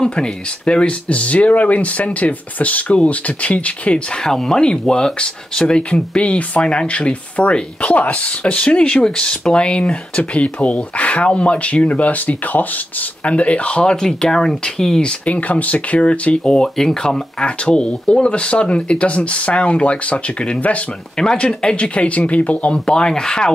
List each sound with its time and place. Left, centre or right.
0.0 s speech: centre
4.1 s speech: centre
14.0 s speech: centre
15.0 s speech: left